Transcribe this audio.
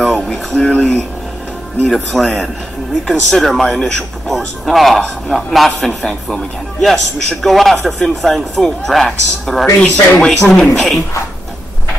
No, we clearly need a plan. And reconsider my initial proposal. Oh, no, not Fin Fang Foom again. Yes, we should go after Fin Fang Foom. Drax, there are easier ways to get paid.